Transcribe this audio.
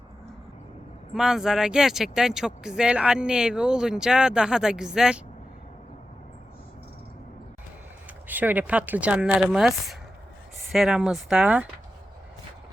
Manzara gerçekten çok güzel. Anne evi olunca daha da güzel. Şöyle patlıcanlarımız seramızda.